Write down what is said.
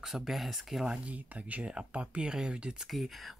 K sobě hezky ladí, takže a papír je vždycky.